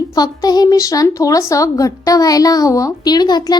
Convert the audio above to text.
फक्त हे मिश्रण थोडंसं घट्ट व्हायला हवं. तीळ घातल्या.